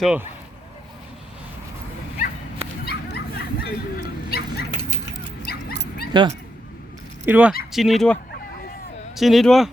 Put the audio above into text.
자, 이리 와. 진 이리 와. 진 이리 와.